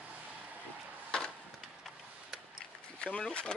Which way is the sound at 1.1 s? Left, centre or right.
Centre.